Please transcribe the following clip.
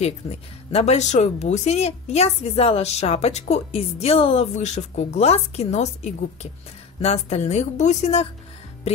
Эффектный. На большой бусине я связала шапочку и сделала вышивку глазки, нос и губки. На остальных бусинах